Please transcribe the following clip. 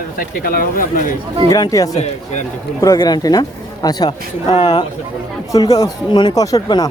চারটে কালার হবে আপনার। গ্যারান্টি আছে? গ্যারান্টি। পুরো গ্যারান্টি না? আচ্ছা, চুল মানে কষ উঠবে না।